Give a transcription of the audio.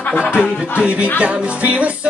Oh, baby, baby, got me feeling so.